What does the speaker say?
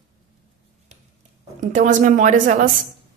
Então, as memórias, elas